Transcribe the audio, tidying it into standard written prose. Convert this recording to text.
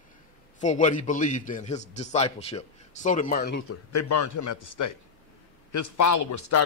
for what he believed in, his discipleship. So did Martin Luther. They burned him at the stake. His followers started.